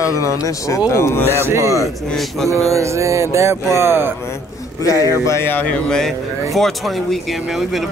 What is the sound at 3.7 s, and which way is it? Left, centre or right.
Speech, right.